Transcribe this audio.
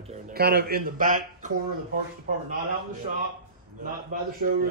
Kind of in the back corner of the parts department, not out in the shop, not by the showroom.